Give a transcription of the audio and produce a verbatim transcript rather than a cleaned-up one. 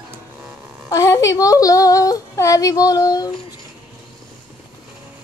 A heavy bowler, heavy bowler.